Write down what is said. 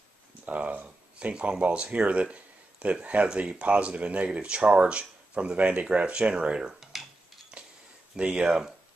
ping pong balls here that have the positive and negative charge from the Van de Graaff generator. The